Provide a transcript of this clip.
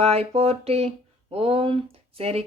போற்றி. ஓம்.